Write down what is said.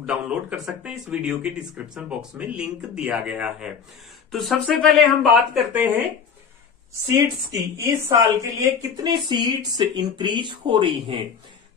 Download कर सकते हैं। इस वीडियो के डिस्क्रिप्शन बॉक्स में लिंक दिया गया है। तो सबसे पहले हम बात करते हैं सीट्स की। इस साल के लिए कितनी सीट्स इंक्रीज हो रही हैं।